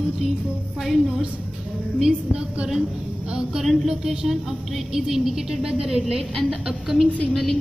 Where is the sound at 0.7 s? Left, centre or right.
Centre.